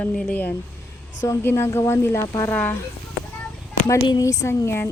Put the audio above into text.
Nila yan. So, ang ginagawa nila para malinisan yan.